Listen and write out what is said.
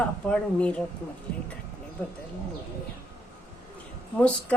आपण मिरतमधले घटनेबद्दल बोलूया. मुस्का.